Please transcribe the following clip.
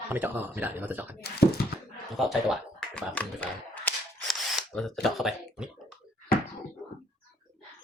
ถ้าไม่เจาะก็ไม่ได้เดี๋ยวเราจะเจาะกัน แล้วก็ใช้สว่านไฟฟ้าเครื่องไฟฟ้า เราจะเจาะเข้าไปตรงนี้